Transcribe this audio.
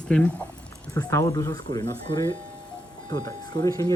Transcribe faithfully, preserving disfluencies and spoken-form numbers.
Z tym zostało dużo skóry. No skóry tutaj, skóry się nie